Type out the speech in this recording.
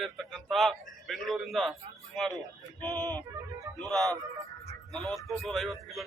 ಇರ್ತಕ್ಕಂಥ ಬೆಂಗಳೂರಿಂದ ಸುಮಾರು 140, 150 ಕಿಲೋಮೀಟರ್.